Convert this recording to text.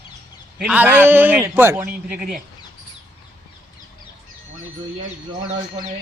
પેલું અરે, ઉપર. પોણી ફેરે કરીએ. કોને જોઈએ જોડો કોને.